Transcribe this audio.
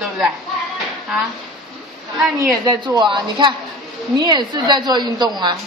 对不对？啊，那你也在做啊？你看，你也是在做运动啊。